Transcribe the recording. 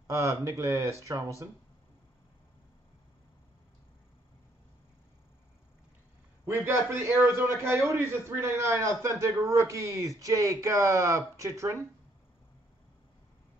Of Nicholas Hjalmarsson. We've got for the Arizona Coyotes a 399 authentic rookies, Jakob Chychrun.